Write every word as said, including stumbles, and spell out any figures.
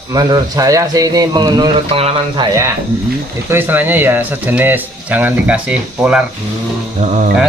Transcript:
Menurut saya sih ini menurut pengalaman saya, Mm-hmm. itu istilahnya ya sejenis jangan dikasih polar dulu. Heeh. Karena